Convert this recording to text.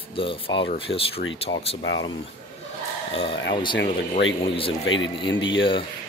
The father of history, talks about them. Alexander the Great, when he was invading India,